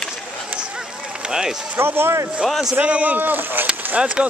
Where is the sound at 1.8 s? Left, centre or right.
Right.